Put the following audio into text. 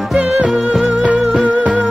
Do.